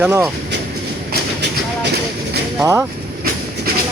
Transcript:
কেন? হ্যাঁ।